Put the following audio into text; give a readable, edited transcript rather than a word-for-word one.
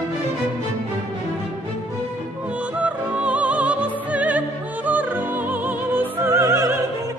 Adoravo se.